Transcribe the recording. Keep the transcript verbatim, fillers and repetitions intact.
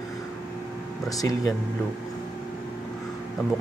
Brazilian Blue. Na